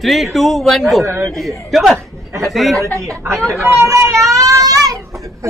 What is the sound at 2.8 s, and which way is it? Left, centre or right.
Speech, right.